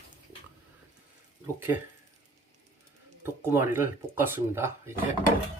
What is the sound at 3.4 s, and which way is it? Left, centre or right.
Speech, centre.